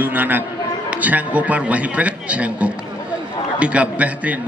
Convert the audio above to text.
नानक 6 अंकों पर, वहीं प्रगति 6 अंकों का बेहतरीन।